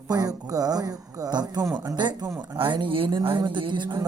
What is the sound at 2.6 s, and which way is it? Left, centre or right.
Speech, right.